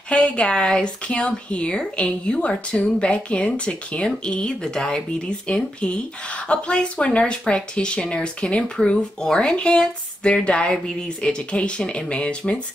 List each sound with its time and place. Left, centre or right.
0.1 s speech: left